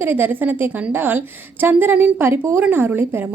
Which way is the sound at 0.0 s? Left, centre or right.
Right.